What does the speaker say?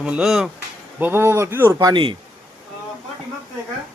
म्हणलं बाबा बाबा, तिथं पाणी. पाठीमागचं आहे का?